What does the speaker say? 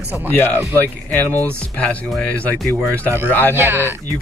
So much. Yeah, like animals passing away is like the worst ever. I've had it, you've